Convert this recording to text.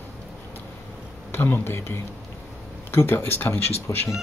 Come on, baby. Good girl is coming, she's pushing.